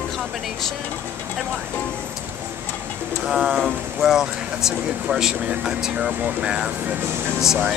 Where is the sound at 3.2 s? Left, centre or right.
Centre.